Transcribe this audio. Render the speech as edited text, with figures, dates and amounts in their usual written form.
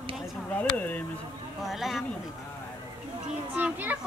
चिमटी।